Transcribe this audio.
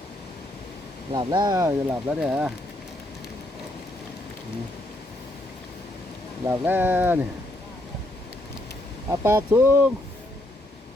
หลับแล้ว จะหลับแล้วเนี่ย หลับแล้วเนี่ย อาปากสูง